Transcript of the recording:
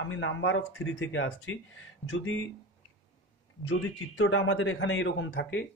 আমি number of 3 থেকে আসছি। যদি চিত্রটা আমাদের এখানে এরকম থাকে।